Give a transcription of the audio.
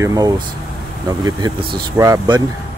GMOs. Don't forget to hit the subscribe button.